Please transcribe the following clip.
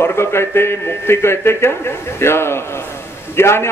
स्वर्ग कहते, मुक्ति कहते क्या? या ज्ञान।